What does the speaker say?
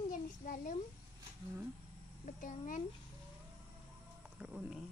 Dyan sa dalum. Butangan. Karon eh.